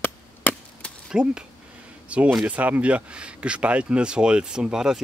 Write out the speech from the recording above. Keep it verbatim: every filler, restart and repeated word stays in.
Plump. So, und jetzt haben wir gespaltenes Holz. Und war das